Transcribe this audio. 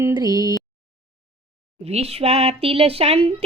विश्वातील शांती.